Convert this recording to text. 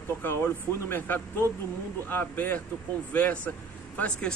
Tocar óleo, fui no mercado, todo mundo aberto, conversa, faz questão.